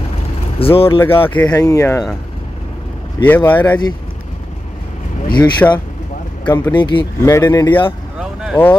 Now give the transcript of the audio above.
जोर लगा के हैं यहाँ। ये वायर है जी यूशा कंपनी की, मेड इन इंडिया। और।